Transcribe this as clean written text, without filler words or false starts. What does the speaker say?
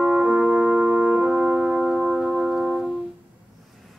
(no speech)